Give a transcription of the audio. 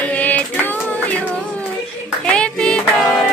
To you. Happy.